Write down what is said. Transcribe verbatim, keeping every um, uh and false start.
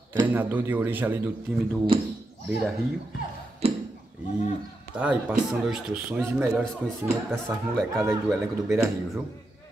Treinador de origem ali do time do Beira Rio. E tá aí passando instruções e melhores conhecimentos para essas molecadas aí do elenco do Beira Rio, viu?